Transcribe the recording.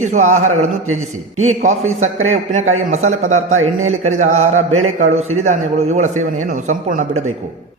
ಹೆಚ್ಚಿಸುವ ಆಹಾರಗಳನ್ನು ತ್ಯಜಿಸಿ. ಟೀ, ಕಾಫಿ, ಸಕ್ಕರೆ, ಉಪ್ಪಿನಕಾಯಿ, ಮಸಾಲೆ ಪದಾರ್ಥ, ಎಣ್ಣೆಯಲ್ಲಿ ಕರಿದ ಆಹಾರ, ಬೇಳೆಕಾಳು, ಸಿರಿಧಾನ್ಯಗಳು ಇವುಗಳ ಸೇವನೆಯನ್ನು ಸಂಪೂರ್ಣ ಬಿಡಬೇಕು.